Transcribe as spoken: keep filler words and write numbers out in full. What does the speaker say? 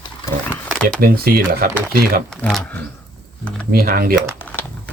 เจ็ดหนึ่งสี่แหละครับ FC ครับ อ่า มีหางเดียว